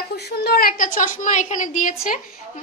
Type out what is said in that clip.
খুব সুন্দর একটা চশমা এখানে দিয়েছে।